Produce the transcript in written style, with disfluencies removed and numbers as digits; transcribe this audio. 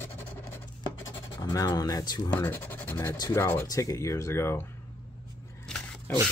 amount on that $2 ticket years ago. That was